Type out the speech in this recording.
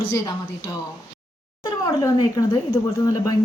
ചെയ്താൽ മതി കേട്ടോ. ഒരു മോഡൽ വന്നേക്കണത് ഇതുപോലത്തെ നല്ല ഭംഗി.